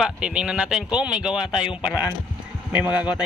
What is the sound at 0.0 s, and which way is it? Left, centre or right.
Speech, centre.